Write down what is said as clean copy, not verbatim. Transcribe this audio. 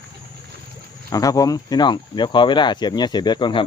เอาครับผมพี่น้องเดี๋ยวขอเวลาเสียบเงี้ยเสียบเบ็ดก่อนครับ